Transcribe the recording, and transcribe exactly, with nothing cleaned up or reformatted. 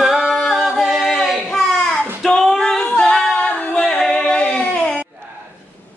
Hey, the door is that way.